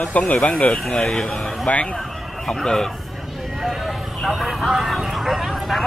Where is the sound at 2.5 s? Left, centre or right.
Centre.